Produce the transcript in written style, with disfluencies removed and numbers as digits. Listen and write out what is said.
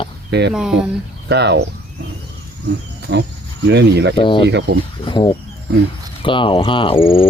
8 69เอาอยู่ในนี่ละ FC ครับผม 6 95โอ้